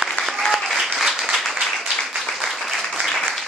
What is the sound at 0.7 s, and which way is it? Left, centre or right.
Applause, centre.